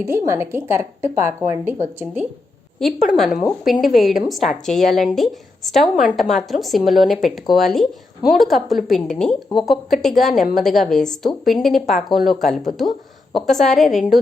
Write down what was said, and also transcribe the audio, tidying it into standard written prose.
ఇది మనకి కరెక్ట్ పాకం అండి వచ్చింది. ఇప్పుడు మనము పిండి వేయడం స్టార్ట్ చేయాలండి. స్టవ్ మంట మాత్రం సిమ్లోనే పెట్టుకోవాలి. 3 కప్పులు పిండిని ఒక్కొక్కటిగా నెమ్మదిగా వేస్తూ పిండిని పాకంలో కలుపుతూ ఒక్కసారి రెండు.